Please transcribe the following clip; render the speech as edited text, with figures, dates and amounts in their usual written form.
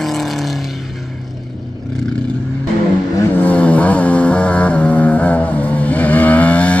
(no speech)